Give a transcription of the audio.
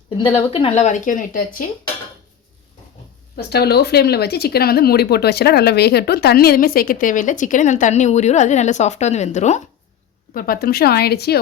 இந்த அளவுக்கு நல்லா வதக்கி வந்து விட்டாச்சு. இப்போ ஸ்டவ் லோ ஃப்ளேமில் வச்சு சிக்கனை வந்து மூடி போட்டு வச்சிடலாம். நல்லா வேகட்டும். தண்ணி எதுவுமே சேர்க்க தேவையில்லை. சிக்கனே நல்லா தண்ணி ஊறி வரும். அதுலேயே நல்லா சாஃப்டாக வந்து வெந்துடும். இப்போ 10 நிமிஷம் ஆயிடுச்சு.